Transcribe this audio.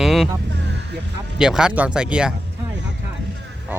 ครับเหยียบคลัตช์ เหยียบคลัตช์ก่อนใส่เกียร์ ใช่ครับใช่ อ๋อ